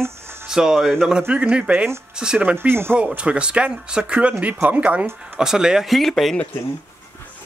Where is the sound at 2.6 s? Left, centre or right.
Right.